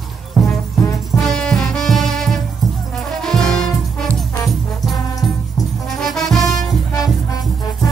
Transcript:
(no speech)